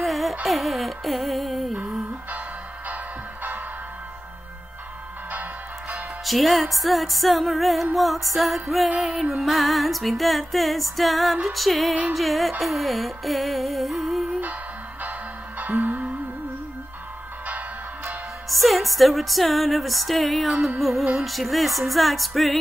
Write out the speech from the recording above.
She acts like summer and walks like rain, reminds me that there's time to change. Yeah. Since the return of her stay on the moon, she listens like spring.